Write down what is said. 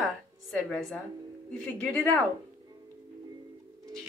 Said Reza. We figured it out.